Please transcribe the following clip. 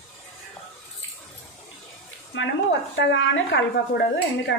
మనము ఒత్తగానే కలపకూడదు, ఎందుకంటే.